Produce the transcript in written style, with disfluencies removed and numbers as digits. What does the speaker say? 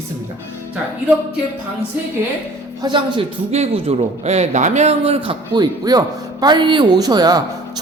있습니다. 자, 이렇게 방 3개, 화장실 2개 구조로 남향을 갖고 있고요. 빨리 오셔야.